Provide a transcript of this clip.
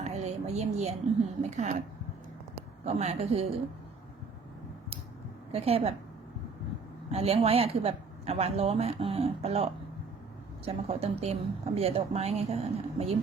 ายเลยมาเยี่ยมเยียนไม่ขาด ก็มาก็คือ ก็แค่แบบ เลี้ยงไว้อะคือแบบหวานล้อมอะปลาเลาะ จะมาขอเติมเต็มเพราะมีแต่ดอกไม้ไงคะมายืม